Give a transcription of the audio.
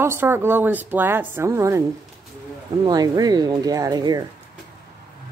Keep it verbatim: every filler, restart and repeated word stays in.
I'll start glowing splats. I'm running. I'm like, we're just gonna get out of here.